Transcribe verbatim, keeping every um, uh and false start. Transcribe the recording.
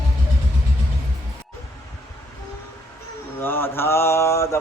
Radha.